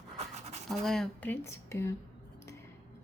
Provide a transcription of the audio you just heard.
Але, в принципі,